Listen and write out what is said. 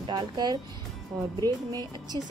डालकर और ब्रेड में अच्छे से।